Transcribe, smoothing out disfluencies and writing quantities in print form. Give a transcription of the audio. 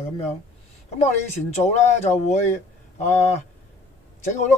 咁樣。咁我哋以前做咧就會整好多。